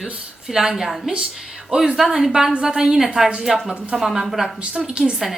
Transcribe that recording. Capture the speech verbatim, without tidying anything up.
yüz falan gelmiş. O yüzden hani ben zaten yine tercih yapmadım. Tamamen bırakmıştım. İkinci sene.